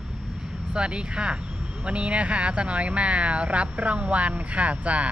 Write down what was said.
สวัสดีค่ะ วันนี้นะคะอาจารย์น้อยมารับรางวัลค่ะจา